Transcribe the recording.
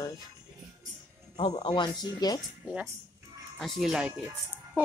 How one she get? Yeah. And she like it.